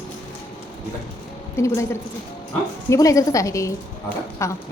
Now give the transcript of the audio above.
हे काय? ते नेबुलायझरच आहे. हा? नेबुलायझरच आहे ते. हा का? हा.